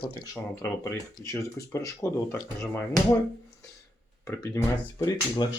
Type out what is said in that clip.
От якщо нам треба переїхати через якусь перешкоду, отак нажимаємо ногою, припіднімається вперед і легше.